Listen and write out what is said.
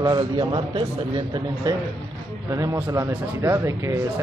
El día martes, evidentemente, tenemos la necesidad de que sea.